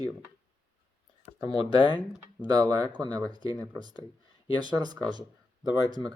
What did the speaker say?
Тому день далеко не легкий, непростий. Я ще раз кажу, давайте ми.